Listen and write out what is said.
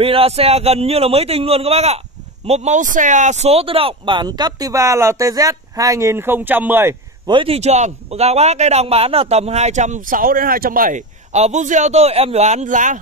Vì là xe gần như là mới tinh luôn các bác ạ. Một mẫu xe số tự động bản Captiva LTZ 2010 với thị trường các bác cái đang bán là tầm 260 đến 270. Ở Fuji Auto em bán giá.